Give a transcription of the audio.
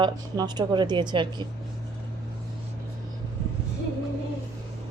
নষ্ট করে দিয়েছে আর কি।